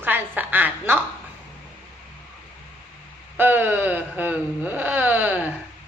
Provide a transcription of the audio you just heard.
ขั้นสะอาดเนาะ เออเหอ